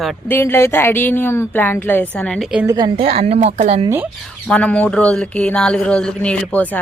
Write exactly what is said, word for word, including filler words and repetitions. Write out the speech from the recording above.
దీంట్లో అయితే అడీనియం ప్లాంట్లో వేసానండి. ఎందుకంటే అన్ని మొక్కలన్నీ మనం మూడు రోజులకి నాలుగు రోజులకి నీళ్లు పోసి.